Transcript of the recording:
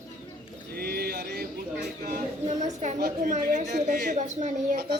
नमस्कार, मी कुमारी अस्मिता सुभाष माने, इयत्ता.